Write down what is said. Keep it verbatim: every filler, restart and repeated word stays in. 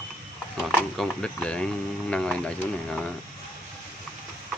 Rồi, có mục đích để nâng lên đẩy xuống này. Đó.